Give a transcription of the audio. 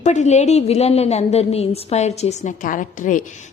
ఇప్పటి లేడీ విలన్లని అందరినీ ఇన్స్పైర్ చేసిన క్యారెక్టరే.